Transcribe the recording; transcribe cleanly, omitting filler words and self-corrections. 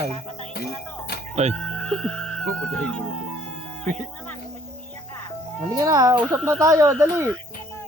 Ay. Halika na, usap na tayo, dali.